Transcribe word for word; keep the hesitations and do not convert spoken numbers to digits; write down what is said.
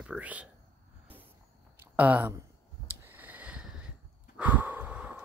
Um.